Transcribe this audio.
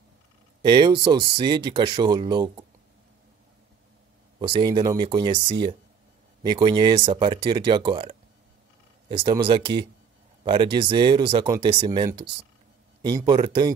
Eu sou Cid Cachorro Louco. Você ainda não me conhecia? Me conheça a partir de agora. Estamos aqui para dizer os acontecimentos importantes.